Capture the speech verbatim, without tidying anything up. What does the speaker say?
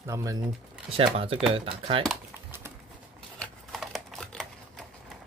那我们一下把这个打开。